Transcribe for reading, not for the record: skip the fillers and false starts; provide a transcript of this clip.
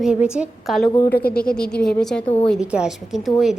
ভেবেছে কালো গরুটাকে দেখে দিদি ভেবেছে হয়তো ও এদিকে আসবে, কিন্তু ও।